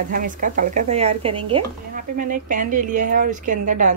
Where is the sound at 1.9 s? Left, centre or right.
Right.